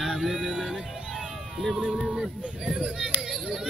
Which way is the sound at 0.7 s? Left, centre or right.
Centre.